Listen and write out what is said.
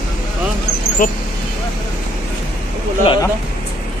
Ha? Wala na.